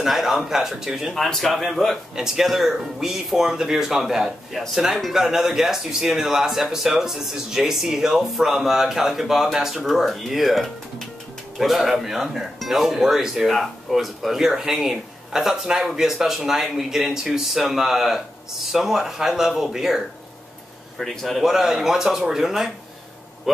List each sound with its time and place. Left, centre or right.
0.0 s speech: centre
1.1 s speech: centre
21.0 s speech: centre
21.5 s speech: centre